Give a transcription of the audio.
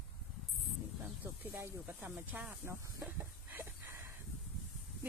มีความสุขที่ได้อยู่กับธรรมชาติเนาะ